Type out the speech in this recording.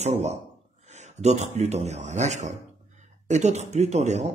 Froid, d'autres plus tolérants à l'alcool et d'autres plus tolérants.